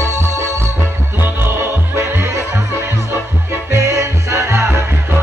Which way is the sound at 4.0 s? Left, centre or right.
Right.